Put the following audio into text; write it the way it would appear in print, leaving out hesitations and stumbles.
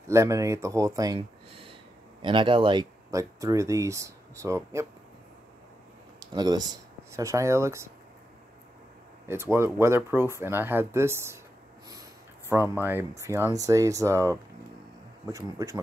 Laminate the whole thing. And I got like three of these. So, yep. And look at this. See how shiny that looks? It's weatherproof, and I had this from my fiance's, which.